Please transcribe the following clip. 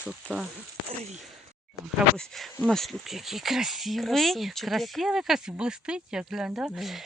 Красота. Так, а ось маслюк який красивий. Красунчик. Красивий, красивий, блистить, як глянь, да?